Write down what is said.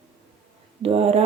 ద్వారా.